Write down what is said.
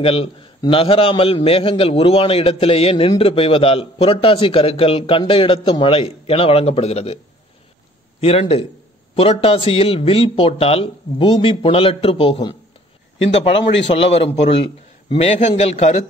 நகராமல் மேகங்கள் உருவான இடத்திலேயே நின்று பெய்வதால் புரட்டாசி கருக்கள் கண்ட இடத்து மழை என வழங்கப்படுகிறது. 2. புரட்டாசியில் வில் போட்டால் பூமி புனலற்று போகும். இந்த பழமொழி சொல்ல வரும் பொருள், மேகங்கள் கருத்த